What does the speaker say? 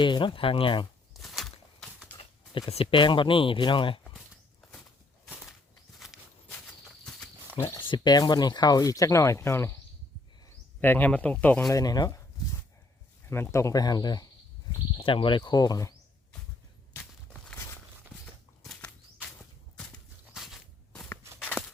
เนาะทางย่าง แล้วก็สิแปลงบอดนี่พี่น้องเลย เนี่ยสิแปลงบอดนี่เข้าอีกจักหน่อยพี่น้องนี่ แปลงให้มันตรงๆเลยนี่เนาะ ให้มันตรงไปหันเลย จังบ่ได้โค้งนี่